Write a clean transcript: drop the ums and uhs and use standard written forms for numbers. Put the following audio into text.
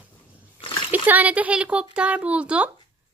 Bir tane de helikopter buldum.